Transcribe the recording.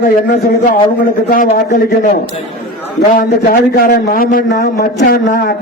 என்ன சொல்லுதோ அவங்களுக்கு தான் வாக்களிக்கணும். நான் அந்த ஜாதிக்காரன் மாமன்னா மச்சான்னா.